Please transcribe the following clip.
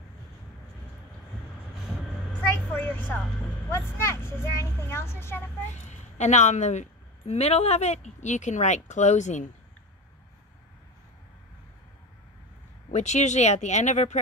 Pray for yourself. What's next? Is there anything else, Miss Jennifer? And on the middle of it, you can write closing, which usually at the end of a prayer